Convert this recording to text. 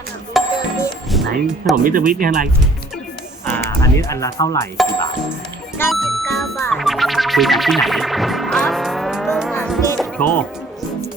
มิสเตอร์บิ๊ก ไหนขนมมิสเตอร์บิ๊กเนี่ยอะไร อันนี้อันละเท่าไหร่กี่บาท 99 บาท ซื้อจากที่ไหน ออฟซูเปอร์มาร์เก็ต โชว์